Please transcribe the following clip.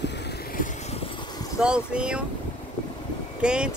Solzinho quente.